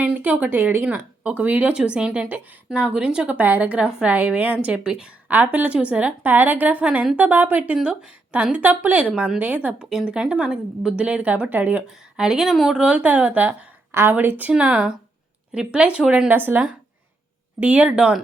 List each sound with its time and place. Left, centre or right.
0.2 s a woman's voice: right
0.9 s speech: right
3.2 s a woman's voice: right
4.6 s speech: centre
5.3 s a woman's voice: right
5.7 s a woman's voice: right
6.8 s speech: right
7.2 s a woman's voice: right
9.7 s speech: centre; by 11.8 s right
12.1 s speech: centre
12.8 s a woman's voice: right
14.5 s speech: right
16.3 s a woman's voice: right
17.6 s speech: right